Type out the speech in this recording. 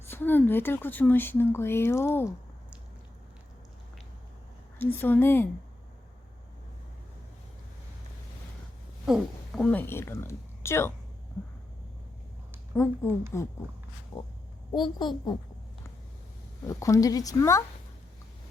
손은 왜 들고 주무시는 거예요? 한 손은 오, 꼬맹이 일어났죠? 우구구구 우구구구 건드리지 마.